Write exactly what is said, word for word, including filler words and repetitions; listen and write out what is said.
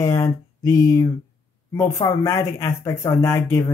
And the more problematic aspects are not given.